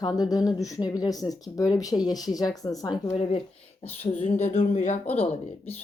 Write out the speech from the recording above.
Kandırdığını düşünebilirsiniz ki böyle bir şey yaşayacaksınız. Sanki böyle bir sözünde durmayacak, o da olabilir. Bir